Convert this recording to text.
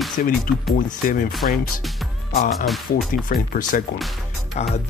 72.7 frames and 14 frames per second.